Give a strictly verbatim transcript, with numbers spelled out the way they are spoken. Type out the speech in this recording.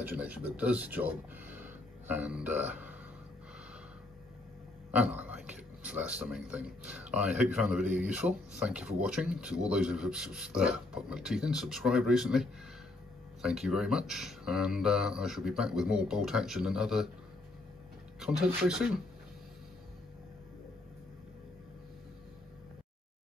Imagination, but it does the job, and uh, and I like it. So that's the main thing. I hope you found the video useful. Thank you for watching. To all those who have uh, put my teeth in, subscribed recently, thank you very much. And uh, I shall be back with more bolt action and other content very soon.